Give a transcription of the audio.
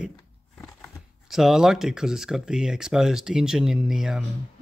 So I liked it because it's got the exposed engine in the